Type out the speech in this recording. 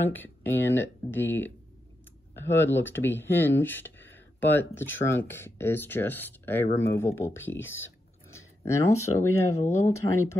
And the hood looks to be hinged, but the trunk is just a removable piece. And then also we have a little tiny part.